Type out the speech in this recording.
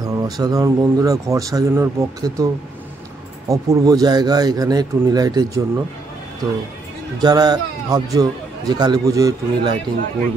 অসাধারণ বন্ধুরা, ঘর সাজানোর পক্ষে তো অপূর্ব জায়গা এখানে টুনি লাইটের জন্য। তো যারা ভাবছো যে কালী পুজোয় টুনি লাইটিং করবে।